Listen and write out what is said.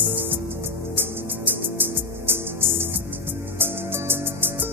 (no speech)